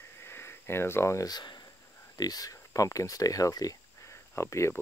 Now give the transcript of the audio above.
And as long as these pumpkins stay healthy, I'll be able